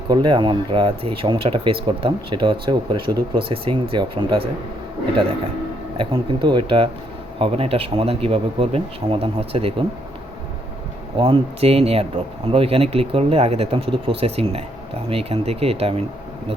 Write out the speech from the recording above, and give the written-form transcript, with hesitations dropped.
করলে আমরা যে সমস্যাটা ফেস করতাম সেটা হচ্ছে উপরে শুধু প্রসেসিং যে অপশনটা আছে এটা দেখায়। এখন কিন্তু ওইটা হবে না। এটা সমাধান কীভাবে করবেন? সমাধান হচ্ছে দেখুন, on chain airdrop, আমরা ওইখানে ক্লিক করলে আগে দেখতাম শুধু প্রসেসিং নেয়। তো আমি এখান থেকে এটা আমি